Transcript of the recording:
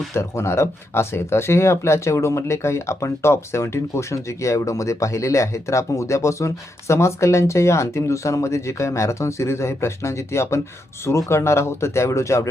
उत्तर होणार असेल. तर असे हे आपल्या आजच्या व्हिडिओमधले काही आपण टॉप 17 क्वेश्चन जे की या व्हिडिओमध्ये पाहिलेले आहेत. तर आपण उद्यापासून समाज कल्याणच्या या अंतिम दिवसांमध्ये जे काही मॅरेथॉन सिरीज आहे प्रश्नांची, ती आपण सुरू करणार आहोत. तर त्या व्हिडिओचे अपडेट.